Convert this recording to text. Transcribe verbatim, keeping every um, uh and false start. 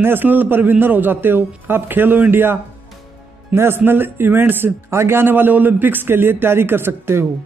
National पर winner हो जाते हो, आप खेलो India, national events, आगे आने वाले ओलंपिक्स के लिए तैयारी कर सकते हो।